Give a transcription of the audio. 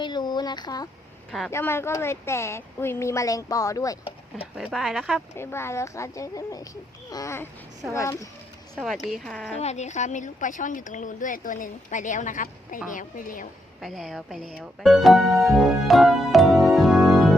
ไม่รู้นะคะ ครับ แล้วมันก็เลยแตก อุ้ยมีแมลงปอด้วย อ่ะบ๊ายบายแล้วครับ บ๊ายบายแล้วครับเจอกันใหม่คลิปหน้า สวัสดี สวัสดีค่ะ สวัสดีครับ มีลูกปลาช่อนอยู่ตรงนู้นด้วยตัวหนึ่งไปแล้วนะครับ ไปแล้วไปแล้ว ไปแล้วไปแล้วไป